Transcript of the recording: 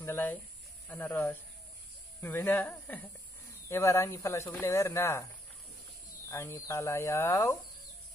दालाय आनारस नुबायना? एबार आंनि फाला सफैलायबाय आरोना। आंनि फालायाव।